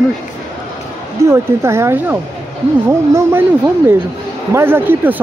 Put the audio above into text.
De R$ 80 não. Não vão, não, mas não vão mesmo. Mas aqui, pessoal,